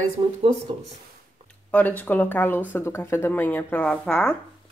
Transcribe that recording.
Mas muito gostoso. Hora de colocar a louça do café da manhã para lavar.